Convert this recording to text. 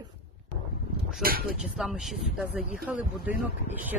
6 числа ми ще сюди заїхали, будинок іще.